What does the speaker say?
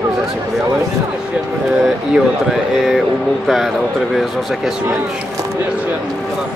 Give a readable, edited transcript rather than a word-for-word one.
Coisa assim por aí além. E outra é o voltar outra vez aos aquecimentos.